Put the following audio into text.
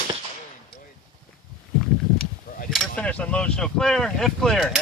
You're finished, unload, show clear, if clear.